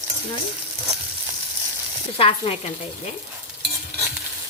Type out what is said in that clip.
ನೋಡಿ, ಸಾಸಿವೆ ಹಾಕ್ಯಂತ ಇದ್ದೆ.